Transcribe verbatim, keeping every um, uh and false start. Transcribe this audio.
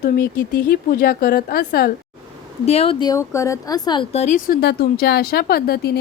तुम्ही कितीही पूजा करत असाल, देव देव करत असाल तरीसुद्धा तुमच्या अशा पद्धतीने.